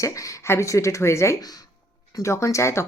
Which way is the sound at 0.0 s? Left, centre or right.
Left.